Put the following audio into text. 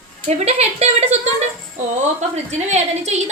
എവിടെ ഹെഡ്? എവിടെ സുത്തുണ്ട്? ഓ, അപ്പൊ ഫ്രിഡ്ജിന് വേദനിച്ചു. ഈ.